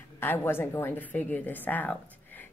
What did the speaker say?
I wasn't going to figure this out.